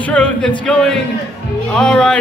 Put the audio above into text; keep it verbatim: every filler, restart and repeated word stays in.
Truth, it's going. All right.